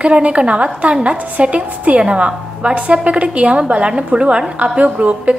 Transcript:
කරන එක නවත්තන්නත් සෙටින්ග්ස් තියෙනවා. WhatsApp එකට ගියාම බලන්න පුළුවන් අපිව ගෲප්.